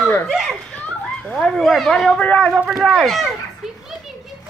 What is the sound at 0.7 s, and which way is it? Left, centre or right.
A child's voice, centre.